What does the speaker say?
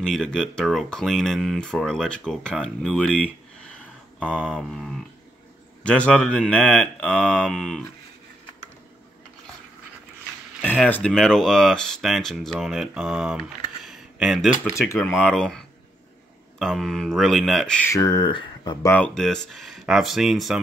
Need a good thorough cleaning for electrical continuity. Just other than that, it has the metal stanchions on it. And this particular model, I'm really not sure about this. I've seen some